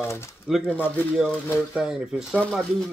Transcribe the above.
looking at my videos and everything. And if it's something I do